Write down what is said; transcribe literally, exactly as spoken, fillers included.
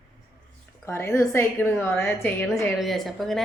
കുറേ ദിവസമായിക്കണ് കുറേ ചെയ്യണം ചെയ്യണം വിചാരിച്ചു. അപ്പോൾ ഇങ്ങനെ.